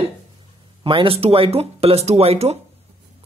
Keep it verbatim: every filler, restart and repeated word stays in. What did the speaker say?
Minus two y two plus two y two.